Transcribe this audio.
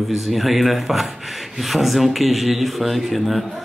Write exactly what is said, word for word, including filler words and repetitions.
Vizinho aí, né, pra fazer um Q G de funk, né?